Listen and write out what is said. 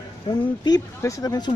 Un tip, ese también es un